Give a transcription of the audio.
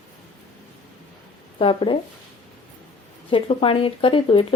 તો આપણે જેટલું પાણી એડ કર્યું હતું એટલું.